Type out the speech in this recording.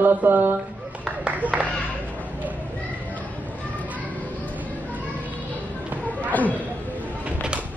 Lapang.